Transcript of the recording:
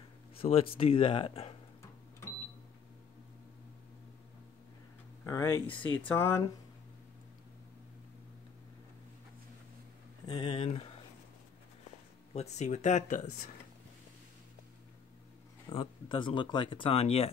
So let's do that. All right, you see it's on. And let's see what that does. Well, it doesn't look like it's on yet.